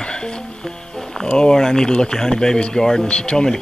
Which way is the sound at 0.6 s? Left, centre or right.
Centre.